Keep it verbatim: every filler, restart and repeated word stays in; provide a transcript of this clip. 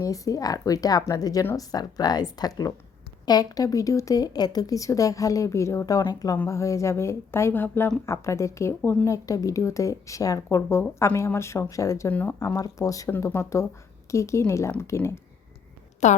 নিয়েছি, আর ওইটা আপনাদের জন্য সারপ্রাইজ থাকলো। একটা ভিডিওতে এত কিছু দেখালে ভিডিওটা অনেক লম্বা হয়ে যাবে, তাই ভাবলাম আপনাদেরকে অন্য একটা ভিডিওতে শেয়ার করব আমি আমার সংসারের জন্য আমার পছন্দ মতো কি কি নিলাম কিনে।